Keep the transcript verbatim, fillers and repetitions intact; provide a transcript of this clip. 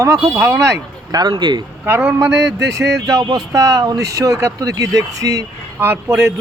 আমার খুব ভালো নাই। কারণ কি? কারণ মানে দেশের যা অবস্থা, উনিশশো একাত্তরে কি দেখছি, আর পরে।